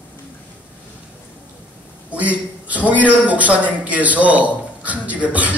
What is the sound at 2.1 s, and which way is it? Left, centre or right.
A woman's voice, centre.